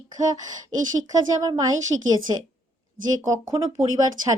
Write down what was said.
এই শিক্ষা যে আমার মাই শিখিয়েছে যে কখনো পরিবার ছাড়।